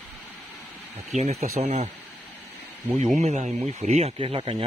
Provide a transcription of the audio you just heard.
Aquí en esta zona muy húmeda y muy fría que es la cañada.